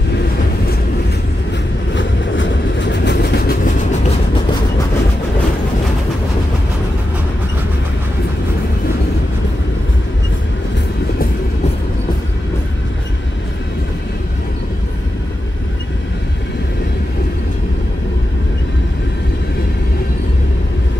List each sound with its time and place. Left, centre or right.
2.0 s train: left